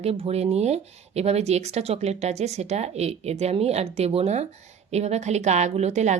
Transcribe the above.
ভরে নিয়ে এভাবে যে এক্সট্রা চকলেটটা আছে সেটা এতে আমি আর দেবো না, এভাবে খালি গাগুলোতে।